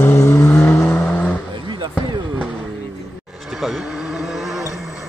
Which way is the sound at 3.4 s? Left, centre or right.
Centre.